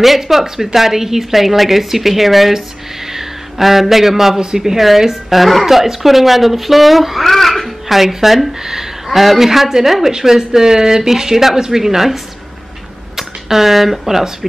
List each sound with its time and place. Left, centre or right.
0.0 s a woman's voice: centre
5.3 s speech: centre
8.0 s a woman's voice: centre